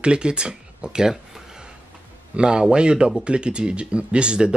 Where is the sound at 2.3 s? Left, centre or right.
Centre.